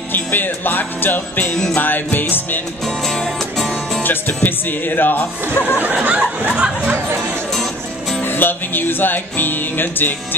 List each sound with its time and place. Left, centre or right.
0.1 s music: left
2.8 s music: centre
4.0 s music: left
5.8 s speech: right
7.2 s music: centre
8.2 s music: left